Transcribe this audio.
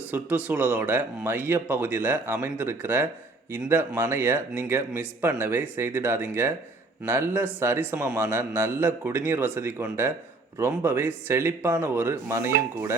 சுற்றுச்சூழலோட மைய பகுதியில் அமைந்திருக்கிற இந்த மனையை நீங்கள் மிஸ் பண்ணவே செய்திடாதீங்க. நல்ல சரிசமமான நல்ல குடிநீர் வசதி கொண்ட ரொம்பவே செழிப்பான ஒரு மனையும் கூட.